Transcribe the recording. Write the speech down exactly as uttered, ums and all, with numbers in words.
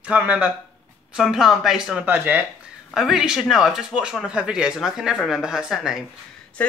Can't remember. From Plant Based on a Budget. I really should know. I've just watched one of her videos and I can never remember her surname. So